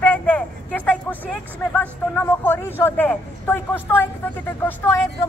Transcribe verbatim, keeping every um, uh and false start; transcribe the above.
πέντε και στα είκοσι έξι με βάση τον νόμο χωρίζονται το εικοστό έκτο και το εικοστό έβδομο.